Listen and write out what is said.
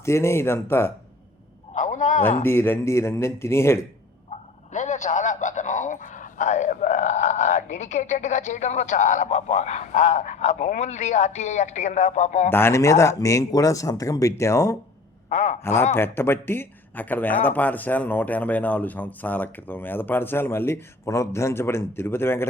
ఇస్తేనే ఇదంతా. అవునా? రండి రండి రండి అని తినేసాడు. లేదా చాలా అతను డెడికేటెడ్ గా చేయడంలో చాలా పాపం ఆ భూములది ఆర్టీఐ యాక్ట్ కింద పాపం. దాని మీద మేము కూడా సంతకం పెట్టాం. అలా పెట్టబట్టి అక్కడ వేద పాఠశాల 184 సంవత్సరాల క్రితం వేద పాఠశాల మళ్ళీ పునరుద్ధరించబడింది. తిరుపతి వెంకట.